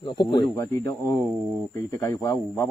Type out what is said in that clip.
Nak pupui. Dulu kalau tidak, oh, kita kayuh perahu.